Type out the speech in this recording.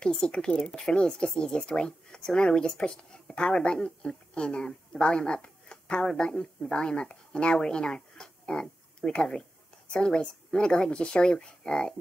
PC computer, which for me is just the easiest way. So remember, we just pushed the power button and volume up. Power button and volume up. And now we're in our recovery. So anyways, I'm going to go ahead and just show you.